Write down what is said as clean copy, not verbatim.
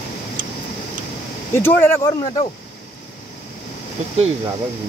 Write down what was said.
यो जोडेर गरौँ न त हौ। त्यस्तै हिसाब।